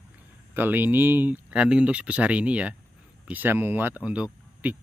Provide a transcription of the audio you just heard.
Kalau ini ranting untuk sebesar ini ya, bisa muat untuk